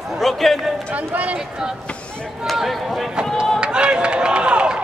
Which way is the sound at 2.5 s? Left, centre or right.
Centre.